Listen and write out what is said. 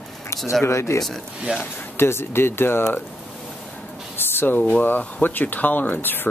So that really makes it, yeah. So what's your tolerance for